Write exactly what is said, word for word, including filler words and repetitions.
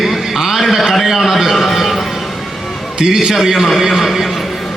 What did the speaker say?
ആരുടെ കടയാണത്? തിരിച്ചറിയണം.